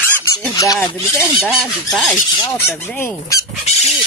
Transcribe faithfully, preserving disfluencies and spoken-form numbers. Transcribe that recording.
Liberdade, liberdade, vai, volta, vem.